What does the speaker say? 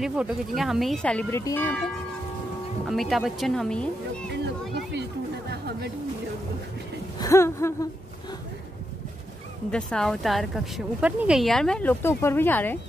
Photo खींचेंगे, हम ही celebrity हैं यहाँ पे, अमिताभ बच्चन हम ही हैं। दशावतार कक्ष ऊपर नहीं गई यार मैं, लोग तो ऊपर भी जा रहे हैं।